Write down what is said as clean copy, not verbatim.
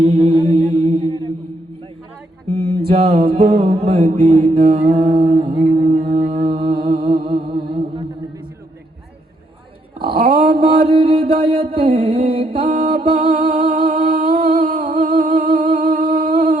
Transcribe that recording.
যাব মদিনা। আমার হৃদয়তে কাবা।